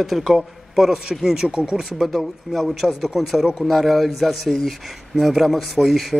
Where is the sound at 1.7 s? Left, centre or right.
Centre.